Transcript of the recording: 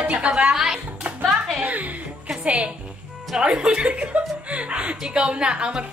Ka ba? Bakit? Kasi, nakalimutan ko. Ikaw na ang mag